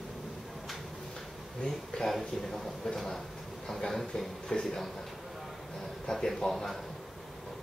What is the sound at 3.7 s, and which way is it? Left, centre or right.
Speech, centre.